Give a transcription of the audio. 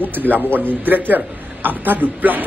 Tigilamɔgɔ nin directeur, a bɛ taa don plateau.